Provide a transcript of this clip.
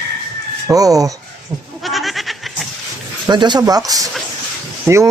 Oo. Nandiyan sa box. Yung